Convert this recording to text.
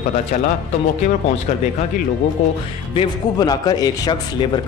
पता चला तो मौके पर पहुंचकर देखा कि लोगों को बेवकूफ़ बनाकर एक शख्स लेबर।